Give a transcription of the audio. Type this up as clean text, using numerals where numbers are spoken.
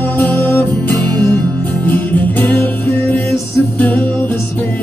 Love me, even if it is to fill the space.